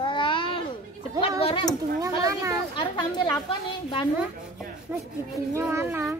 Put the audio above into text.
Cepat goreng. Kalau gitu harus ambil apa nih, Banu? Mas giginya mana?